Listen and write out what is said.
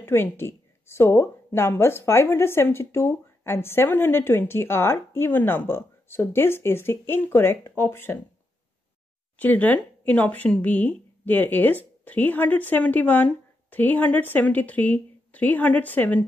20. So numbers 572 and 720 are even number. So this is the incorrect option. Children, in option B there is 371, 373, 370.